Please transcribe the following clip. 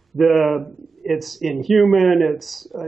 It's inhuman. It's